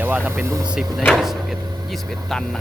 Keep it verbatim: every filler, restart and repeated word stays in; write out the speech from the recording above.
แต่ว่าถ้าเป็นรุ่น สิบนะยี่สิบเอ็ด ยี่สิบเอ็ด ตันนะ